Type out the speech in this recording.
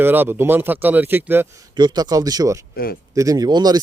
Abi. Dumanı takkalı erkekle gök takkalı dişi var. Evet. Dediğim gibi onlar.